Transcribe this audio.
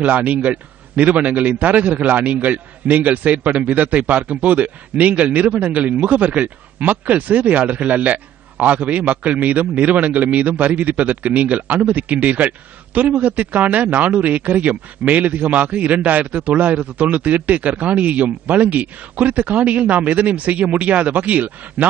நீங்கள் நிறுவனங்களின் தரகர்களா? நீங்கள் செயற்படும் விதத்தை பார்க்கும் போது நீங்கள் நிறுவனங்களின் முகவர்கள், மக்கள் சேவையாளர்கள் அல்ல. ஆகவே மக்கள் மீதும் நிறுவனங்கள் மீதும் வரி விதிப்பதற்கு நீங்கள் அனுமதிக்கின்றீர்கள். துறைமுகத்திற்கான 400 ஏக்கரையும் மேலதிகமாக 2998 ஏக்கர் காணியையும் வழங்கி குறித்த காணியில் நாம் எதனையும் செய்ய முடியாத வகையில்.